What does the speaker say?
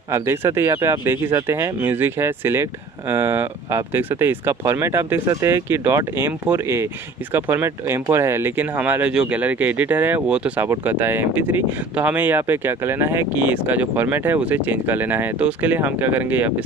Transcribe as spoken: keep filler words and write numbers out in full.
आप देख सकते हैं यहाँ पे आप देख ही सकते हैं म्यूज़िक है सिलेक्ट। आप देख सकते हैं इसका फॉर्मेट आप देख सकते हैं कि dot M four ए, इसका format M four है, लेकिन हमारा जो गैलरी का एडिटर है वो तो सपोर्ट करता है M P three. तो हमें यहाँ पे क्या कर लेना है कि इसका जो फॉर्मेट है उसे चेंज कर लेना है। तो उसके लिए हम क्या करेंगे, यहाँ पे।